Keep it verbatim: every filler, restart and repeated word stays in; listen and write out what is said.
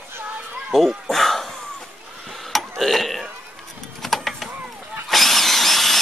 Bolt. And